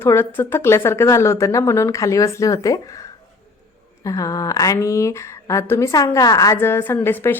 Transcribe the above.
थोडंसं थकल्यासारखं झालं होतं ना, म्हणून खाली बसले होते. हां, आणि तुम्ही सांगा, आज संडे स्पेशल.